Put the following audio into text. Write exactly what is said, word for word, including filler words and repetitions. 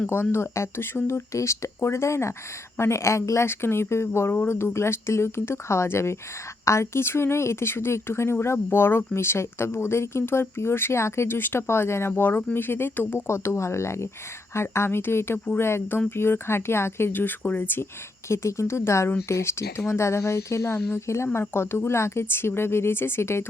গন্ধ এত সুন্দর টেস্ট করে দেয় না, মানে এক গ্লাস কেন, এইভাবে বড় বড় দু গ্লাস দিলেও কিন্তু খাওয়া যাবে। আর কিছুই নয়, এতে শুধু একটুখানি ওরা বরফ মেশায়, তবে ওদের কিন্তু আর পিওর সেই আখের জুসটা পাওয়া যায় না, বরফ মিশিয়ে দেয়, তবুও কত ভালো লাগে। আর আমি তো এটা পুরো একদম পিওর খাঁটি আখের জুস করেছি, খেতে কিন্তু দারুণ টেস্টি। তোমার দাদাভাই খেলো, আমিও খেলাম। আর কতগুলো আখের ছিবড়া বেরিয়েছে সেটাই।